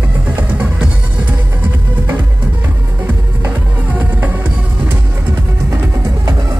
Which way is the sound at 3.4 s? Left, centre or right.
Right.